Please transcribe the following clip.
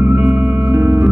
(no speech)